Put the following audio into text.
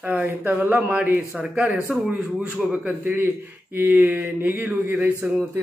ಇಂಥವೆಲ್ಲ ಮಾಡಿ ಸರ್ಕಾರ ಹೆಸರು ಉಳಿಸ್ಕೋಬೇಕಂತೇಳಿ ಈ ನೇಗಿಲಯೋಗಿ ರೈತ ಸಂಘ.